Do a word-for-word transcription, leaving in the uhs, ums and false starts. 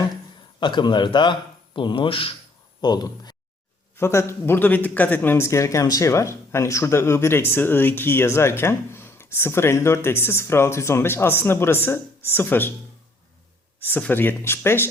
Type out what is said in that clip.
Akımları da bulmuş oldum. Fakat burada bir dikkat etmemiz gereken bir şey var. Hani şurada I bir eksi I ikiyi yazarken sıfır elli dört eksi sıfır altı yüz on beş, aslında burası sıfır sıfır yetmiş beş.